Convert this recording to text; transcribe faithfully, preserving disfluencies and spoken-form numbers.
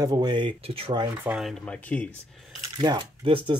Have a way to try and find my keys. Now, this does